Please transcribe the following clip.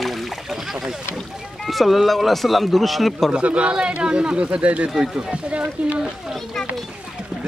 সাল্লাল্লাহু আলাইহি সাল্লাম দুরূদ শরীফ পড়বা।